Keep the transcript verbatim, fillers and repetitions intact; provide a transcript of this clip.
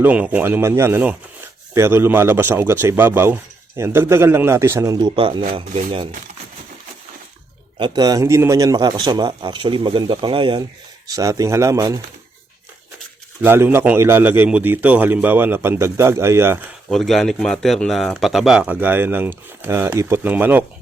Kung ano man yan, ano. Pero lumalabas ang ugat sa ibabaw. Ayan, dagdagan lang natin sa ng lupa na ganyan. At uh, hindi naman yan makakasama. Actually, maganda pa nga yan sa ating halaman. Lalo na kung ilalagay mo dito, halimbawa na pandagdag ay uh, organic matter na pataba, kagaya ng uh, ipot ng manok.